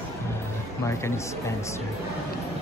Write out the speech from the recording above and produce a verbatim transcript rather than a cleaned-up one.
Uh, Mark and Spencer.